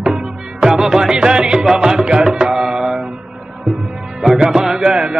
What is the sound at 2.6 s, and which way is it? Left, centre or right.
Mantra, right.